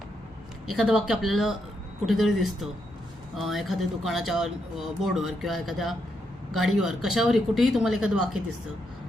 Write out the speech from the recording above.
एखादं वाक्य आपल्याला कुठेतरी दिसतं, एखाद्या दुकानाच्या बोर्डवर किंवा एखाद्या गाडीवर, कशावरही, कुठेही तुम्हाला एखादं वाक्य दिसतं.